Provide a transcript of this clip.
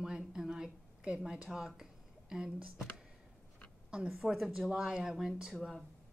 Went and I gave my talk, and on the 4th of July I went to a